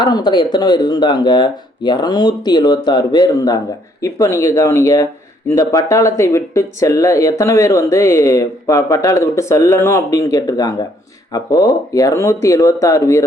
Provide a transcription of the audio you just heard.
ஆரம்பத்தில் எத்தனை பேர் இருந்தாங்க? 276 பேர் இருந்தாங்க. இப்போ நீங்கள் கவனிங்க, இந்த பட்டாளத்தை விட்டு செல்ல எத்தனை பேர் வந்து பட்டாளத்தை விட்டு செல்லணும் அப்படின்னு கேட்டிருக்காங்க. அப்போது 276.